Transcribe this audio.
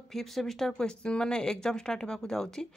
Fifth semester ମାନେ exam start ହେବାକୁ ଯାଉଛି।